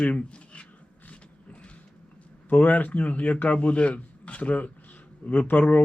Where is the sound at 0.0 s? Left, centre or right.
Left.